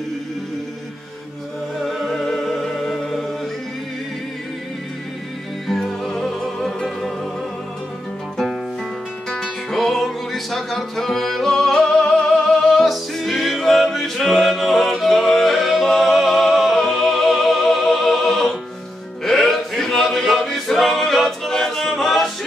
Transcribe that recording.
ჩონგური საქართველოს სივები ჩვენო ყველა ერთი მათგანის რომ გაწყდეს.